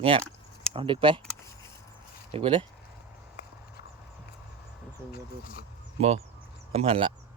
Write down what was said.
ยาก เอาดึกไป ดึกไปเลย บ่ ทำหันละ